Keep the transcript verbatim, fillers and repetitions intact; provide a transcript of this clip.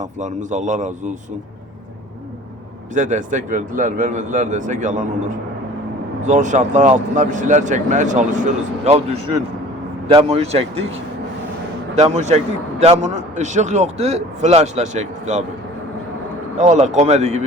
Esnaflarımız Allah razı olsun. Bize destek verdiler, vermediler desek yalan olur. Zor şartlar altında bir şeyler çekmeye çalışıyoruz. Ya düşün, demoyu çektik. Demo çektik, demonun ışık yoktu, flashla çektik abi. Ya valla komedi gibi.